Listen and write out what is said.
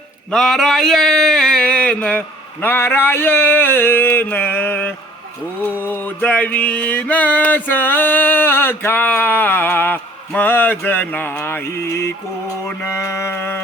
नारायण नारायण, उजवीन सखा मज नाही कोण.